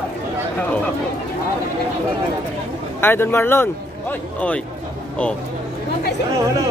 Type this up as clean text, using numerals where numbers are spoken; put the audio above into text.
Oh. Ay, Don Marlon. Oy. Oh. Hello, hello.